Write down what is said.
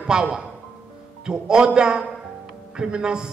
Power to order criminal.